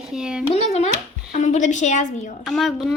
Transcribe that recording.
Bu ne zaman? Ama burada bir şey yazmıyor. Ama bunlar